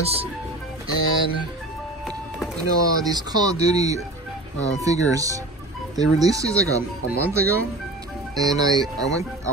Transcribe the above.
And you know, these Call of Duty figures, they released these like a month ago, and I